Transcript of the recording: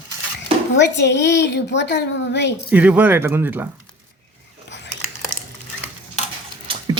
వచ్చి పోతారు బాబాయ్. ఇరిగిపోతుంది ఇట్లా గుంజు ఇట్లా.